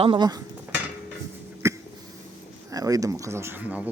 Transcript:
Глянемо. Вийдемо, казав, що на вулицю.